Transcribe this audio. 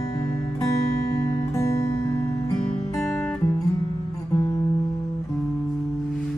(no speech)